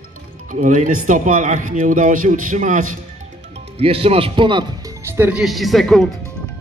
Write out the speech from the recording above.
Kolejny stopal, ach, nie udało się utrzymać. Jeszcze masz ponad 40 sekund.